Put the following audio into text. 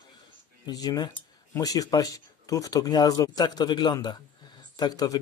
Widzimy? Musi wpaść tu w to gniazdo. Tak to wygląda. Tak to wygląda.